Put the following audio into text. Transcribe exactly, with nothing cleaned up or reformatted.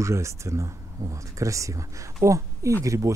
Божественно. Вот, красиво. О, и грибочек.